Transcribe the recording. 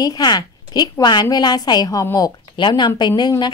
นี่ค่ะพริกหวานเวลาใส่ห่อหมกแล้วนำไปนึ่งนะ